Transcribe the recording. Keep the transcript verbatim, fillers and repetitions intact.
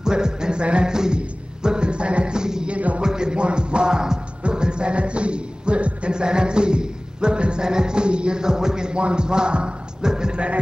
Flip insanity, flip insanity is a wicked one's rhyme. Flip insanity, flip insanity, flip insanity is a wicked one's rhyme. Flip insanity.